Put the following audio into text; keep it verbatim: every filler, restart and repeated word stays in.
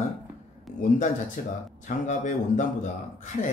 원단 자체가 장갑의 원단보다 칼에